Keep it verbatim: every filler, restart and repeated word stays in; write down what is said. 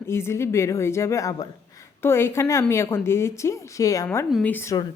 Easily বের হয়ে যাবে আবার। তো এইখানে আমি এখন দিয়ে দিচ্ছি সেই আমার মিশ্রণ।